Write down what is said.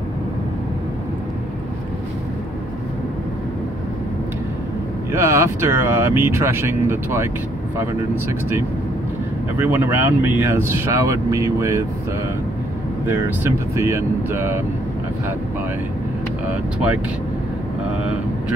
Yeah, after me trashing the Twike 560, everyone around me has showered me with their sympathy, and I've had my Twike